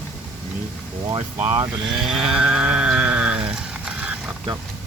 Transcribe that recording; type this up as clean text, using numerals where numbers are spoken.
มีควายฟ้าตัวนี้ ครับจับ